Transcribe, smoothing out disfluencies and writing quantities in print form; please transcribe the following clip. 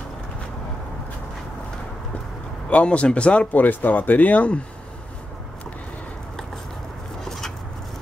Vamos a empezar por esta batería.